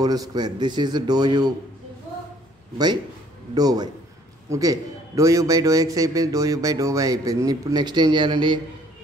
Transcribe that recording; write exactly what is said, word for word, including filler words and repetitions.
Whole square. This is do u by do y. Okay, do u by do x అయిపోయింది, do u by do y అయిపోయింది. ఇప్పుడు next ఏం చేయాలండి?